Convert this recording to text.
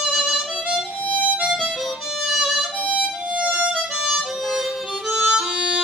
(no speech)